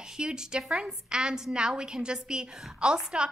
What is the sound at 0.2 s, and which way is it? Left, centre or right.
A woman's voice, centre.